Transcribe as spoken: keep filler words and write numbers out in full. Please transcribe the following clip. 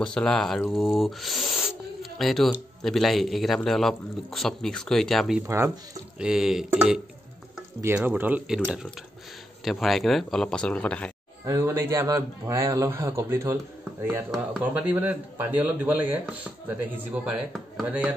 মছলা আৰু এইটো বিলাহী, এইকেইটা মানে অলপ চব মিক্স কৰি এতিয়া আমি ভৰাম এই এই বিয়েৰৰ বটল এই দুটাটোত। এতিয়া ভৰাই কেনে অলপ পাছত আপোনালোকক দেখাই। আৰু মানে এতিয়া আমাৰ ভৰাই অলপ কমপ্লিট হ'ল। ইয়াত গৰম পানী, মানে পানী অলপ দিব লাগে যাতে সিজিব পাৰে মানে ইয়াত।